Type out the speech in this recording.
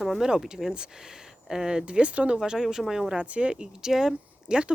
Mamy robić, więc dwie strony uważają, że mają rację i jak to